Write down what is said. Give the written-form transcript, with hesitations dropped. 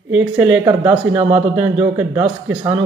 1 से लेकर 10 इनामात होते हैं जो कि 10 किसानों।